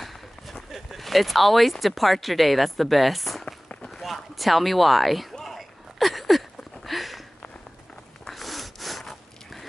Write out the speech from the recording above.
It's always departure day that's the best. Why? Tell me why. Why?